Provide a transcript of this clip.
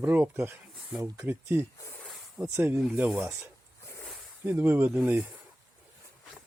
Обробках, на укритті. Оце він для вас. Він виведений.